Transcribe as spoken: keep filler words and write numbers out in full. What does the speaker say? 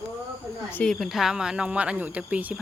สี่เพิ่นถามว่าน้องมอดอายุจักปี